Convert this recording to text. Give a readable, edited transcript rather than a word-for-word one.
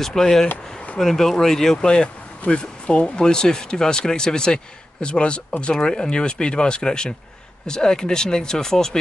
Display area with an inbuilt radio player with full Bluetooth device connectivity as well as auxiliary and USB device connection. There's air conditioning linked to a 4-speed.